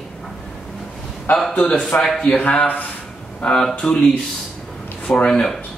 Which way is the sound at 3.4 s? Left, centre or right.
Centre.